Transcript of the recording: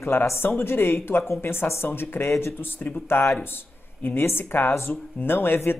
Declaração do direito à compensação de créditos tributários. E, nesse caso, não é vedado.